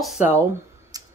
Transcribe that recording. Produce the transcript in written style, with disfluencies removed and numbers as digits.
Also,